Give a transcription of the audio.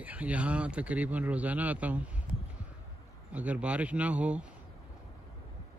यहाँ तकरीबन रोज़ाना आता हूँ, अगर बारिश ना हो।